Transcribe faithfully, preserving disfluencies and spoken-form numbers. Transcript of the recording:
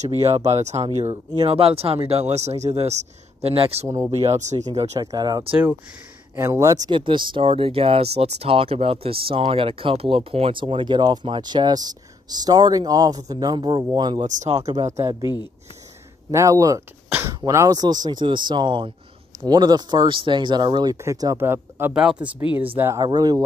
Should be up by the time you're, you know, by the time you're done listening to this, the next one will be up, so you can go check that out too. And let's get this started, guys. Let's talk about this song. I got a couple of points I want to get off my chest. Starting off with the number one, let's talk about that beat. Now look, when I was listening to the song, one of the first things that I really picked up about this beat is that I really